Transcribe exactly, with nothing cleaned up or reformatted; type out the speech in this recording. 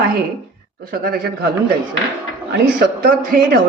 आहे तो सगळा त्याच्यात घालून द्यायचं आणि सतत हे ढवळ.